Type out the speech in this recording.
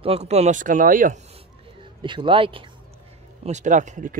Então acompanhando o nosso canal aí, ó. Deixa o like. Vamos esperar ele